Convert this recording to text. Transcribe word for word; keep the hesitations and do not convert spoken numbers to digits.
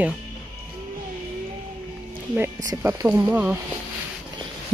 Mais c'est pas pour moi, hein.